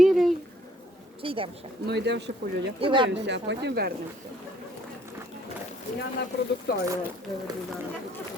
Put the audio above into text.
Чи йдемо ще? Ну, йдемо ще по людях. Подивимося, а потім вернемося. Я на продуктові вас приведу зараз.